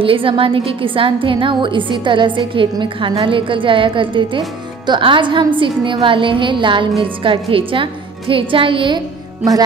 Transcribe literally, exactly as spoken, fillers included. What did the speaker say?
पहले ज़माने के किसान थे ना, वो इसी तरह से खेत में खाना लेकर जाया करते थे। तो आज हम सीखने वाले हैं लाल मिर्च का ठेचा। ठेचा ये।